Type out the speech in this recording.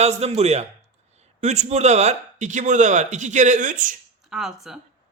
Yazdım buraya. 3 burada var. 2 burada var. 2 kere 3. 6.